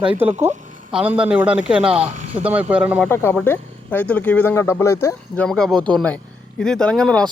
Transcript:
రైతులకు ఆనందాన్ని ఇవ్వడానికి ఆయన సిద్ధమైపోయారన్నమాట. కాబట్టి రైతులకు ఈ విధంగా డబ్బులు అయితే జమ కాబోతున్నాయి. ఇది తెలంగాణ రాష్ట్ర.